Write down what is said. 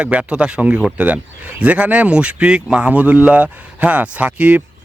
ব্যর্থতার সঙ্গী করতে দেন, যেখানে মুশফিক, মাহমুদুল্লাহ, হ্যাঁ, সাকিব,